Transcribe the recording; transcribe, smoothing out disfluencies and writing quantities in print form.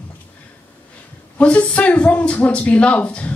Was it so wrong to want to be loved?